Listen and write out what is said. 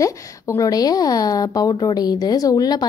உங்களுடைய பவுடரோட இது. ஸோ உள்ளே.